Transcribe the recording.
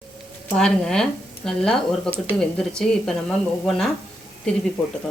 பாருங்கள், நல்லா ஒரு பக்கத்து வெந்துருச்சு. இப்போ நம்ம ஒவ்வொன்றா திருப்பி போட்டுக்கலாம்.